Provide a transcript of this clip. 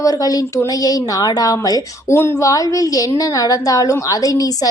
மற்றவர்களின் துணையை நாடாமல் உன் வாழ்வில் என்ன நடந்தாலும் அதை நீ.